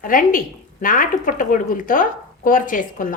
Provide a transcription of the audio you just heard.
రండి, నాటు పుట్టగొడుగులతో కూర చేసుకుందాం.